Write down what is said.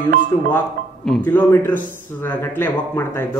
Used to walk kilometers ಗಟ್ಟಲೆ walk ಮಾಡ್ತಾ ಇದ್ದು.